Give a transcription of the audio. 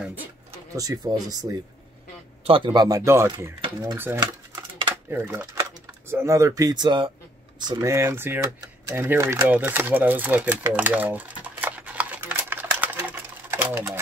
Until she falls asleep. Talking about my dog here, you know what I'm saying? Here we go. So another pizza, some hands here, and here we go. This is what I was looking for, y'all. Oh my.